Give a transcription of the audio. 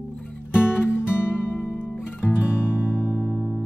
(no speech)